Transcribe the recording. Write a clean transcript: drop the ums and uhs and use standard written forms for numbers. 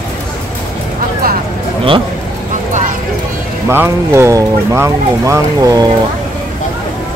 어? 망고, 망고, 망고.